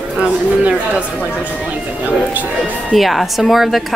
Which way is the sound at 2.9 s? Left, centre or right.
Centre.